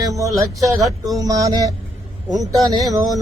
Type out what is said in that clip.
ఏమో లక్ష గట్టు మానే ఉంటనేమో.